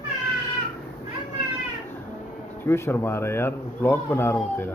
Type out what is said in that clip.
क्यों शर्मा रहा है यार, ब्लॉग बना रहा हूँ तेरा।